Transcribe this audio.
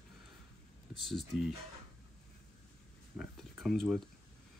This is the mat that it comes with.